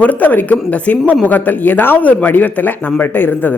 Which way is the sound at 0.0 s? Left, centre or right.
Left.